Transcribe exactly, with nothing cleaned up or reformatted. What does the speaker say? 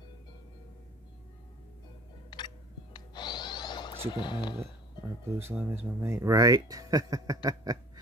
Super, my blue slime is my main, right?